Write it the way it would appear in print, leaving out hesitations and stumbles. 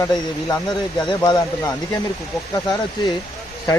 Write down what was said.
అంటే ఇది వీళ్ళందరూ అదే బాధ అంటున్నా. అందుకే మీరు ఒక్కసారి వచ్చి స్టడీ.